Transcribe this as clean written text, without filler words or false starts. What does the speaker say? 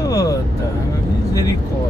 Misericórdia.